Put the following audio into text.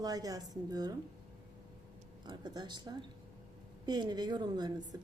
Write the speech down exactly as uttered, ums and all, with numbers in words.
Kolay gelsin diyorum arkadaşlar. Beğeni ve yorumlarınızı.